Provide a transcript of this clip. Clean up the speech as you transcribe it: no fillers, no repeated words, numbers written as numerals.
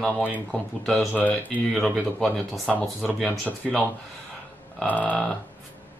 Na moim komputerze i robię dokładnie to samo, co zrobiłem przed chwilą.